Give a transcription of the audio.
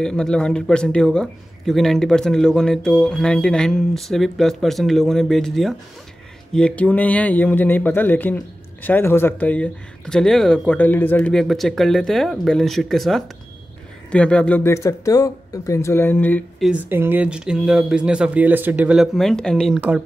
मतलब 100% ही होगा, क्योंकि 90% लोगों ने तो 99 से भी प्लस परसेंट लोगों ने बेच दिया। ये क्यों नहीं है ये मुझे नहीं पता, लेकिन शायद हो सकता है ये। तो चलिए क्वार्टरली रिजल्ट भी एक बार चेक कर लेते हैं बैलेंस शीट के साथ। तो यहाँ पे आप लोग देख सकते हो Peninsula is engaged in the business of real estate development and.